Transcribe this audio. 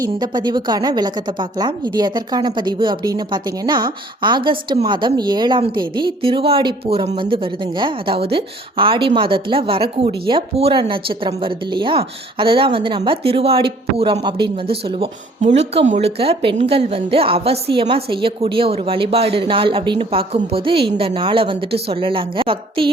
இந்த பதிவுக்கான விளக்கத்தை பார்க்கலாம். இது எதற்கான பதிவு அப்படின்னு பார்த்தீங்கன்னா, ஆகஸ்ட் மாதம் 7ஆம் தேதி திருவாடிப்பூரம் வருதுங்க. அதாவது ஆடி மாதத்தில் வரக்கூடிய பூர நட்சத்திரம் வருது இல்லையா, அதை தான் நம்ம திருவாடிப்பூரம் அப்படின்னு சொல்லுவோம். முழுக்க முழுக்க பெண்கள் அவசியமாக செய்யக்கூடிய ஒரு வழிபாடு நாள் அப்படின்னு பார்க்கும்போது இந்த நாளை வந்துட்டு சொல்லலாங்க. பக்தி.